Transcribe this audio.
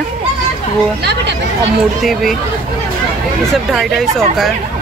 वो और मूर्ति भी, ये सब 250-250 का है।